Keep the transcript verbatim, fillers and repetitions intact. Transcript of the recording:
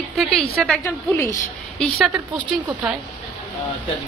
থেকে ইশরাত একজন police. ইশরাতের posting কোথায়?